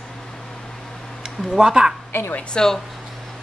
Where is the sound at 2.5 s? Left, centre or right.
Centre.